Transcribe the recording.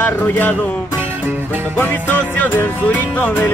Arrollado, junto con mis socios del surito del